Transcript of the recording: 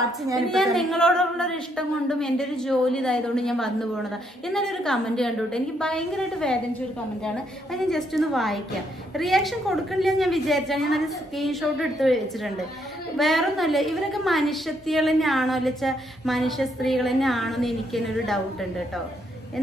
പിന്നെ ഞാൻ നിങ്ങളോടുള്ളൊരു ഇഷ്ടം കൊണ്ടും എന്റെ ഒരു ജോലി ഇതായതുകൊണ്ട് ഞാൻ വന്നു പോണതാണ്. എന്നാലും ഒരു കമൻറ്റ് കണ്ടുവിട്ട് എനിക്ക് ഭയങ്കരമായിട്ട് വേദനിച്ച ഒരു കമൻറ്റാണ്. അത് ഞാൻ ജസ്റ്റ് ഒന്ന് വായിക്കാം. റിയാക്ഷൻ കൊടുക്കണില്ലെന്ന് ഞാൻ വിചാരിച്ചാണ്. ഞാനത് സ്ക്രീൻഷോട്ട് എടുത്ത് വെച്ചിട്ടുണ്ട്. വേറൊന്നുമല്ല, ഇവരൊക്കെ മനുഷ്യത്തികൾ തന്നെയാണോ അല്ലെ മനുഷ്യ സ്ത്രീകൾ തന്നെയാണോ എന്ന് എനിക്ക് തന്നെ ഒരു ഡൗട്ട് ഉണ്ട് കേട്ടോ.